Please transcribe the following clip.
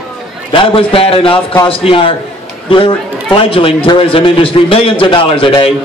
That was bad enough, costing our fledgling tourism industry millions of dollars a day.